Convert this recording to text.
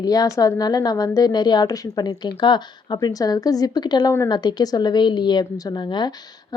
இல்லையா, ஸோ அதனால நான் வந்து நிறைய ஆல்ட்ரேஷன் பண்ணியிருக்கேன்க்கா அப்படின்னு சொன்னதுக்கு, ஜிப்புக்கிட்டலாம் ஒன்று நான் தைக்க சொல்லவே இல்லையே அப்படின்னு சொன்னாங்க.